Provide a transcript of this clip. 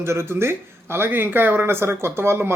జరుగుతుంది. అలాగే ఇంకా ఎవరైనా సరే కొత్త వాళ్ళు.